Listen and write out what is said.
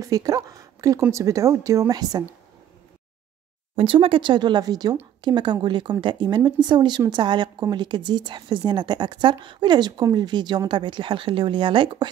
الفكرة يمكن لكم تبدعوا وديروا ما أحسن. وأنتم كتشاهدوا la vidéo كما كنقول لكم دائما ما تنساونيش من تعاليقكم اللي كتزيد تحفزني نعطي أكثر. وإلا عجبكم الفيديو من طبيعة الحال خليو لي like.